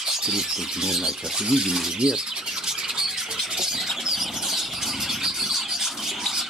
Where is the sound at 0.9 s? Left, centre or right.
Centre.